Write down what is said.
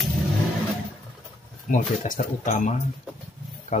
Multitester utama.